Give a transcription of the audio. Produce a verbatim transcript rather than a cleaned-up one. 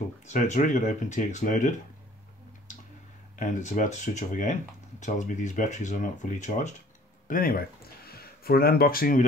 Cool. So it's already got OpenTX loaded, and it's about to switch off again. It tells me these batteries are not fully charged. But anyway, for an unboxing, we